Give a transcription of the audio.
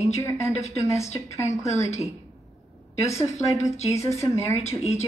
And of domestic tranquility. Joseph fled with Jesus and Mary to Egypt.